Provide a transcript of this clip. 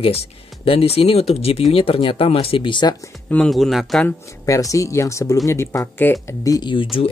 Guys. Dan di sini untuk GPU-nya ternyata masih bisa menggunakan versi yang sebelumnya dipakai di Yuzu.